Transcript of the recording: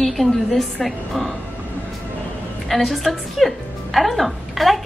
You can do this like, and it just looks cute. I don't know. I like